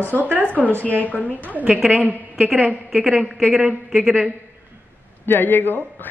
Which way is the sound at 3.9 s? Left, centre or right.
Centre.